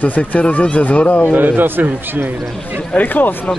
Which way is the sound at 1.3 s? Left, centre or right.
Right.